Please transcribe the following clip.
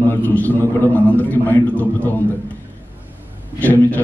చూస్తున్నా కూడా మనందరికీ మైండ్ దొబ్బుతూ ఉంది. క్షమించాలి.